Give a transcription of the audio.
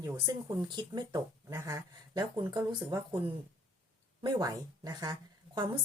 อยู่ ซึ่งคุณคิดไม่ตกนะคะ แล้วคุณก็รู้สึกว่าคุณ ไม่ไหวนะคะ ความรู้